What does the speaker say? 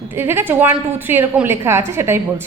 ঠিক আছে? 1 2 3 এরকম লেখা আছে, সেটাই বলছে।